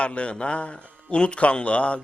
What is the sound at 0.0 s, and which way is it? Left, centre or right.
A man's voice, left.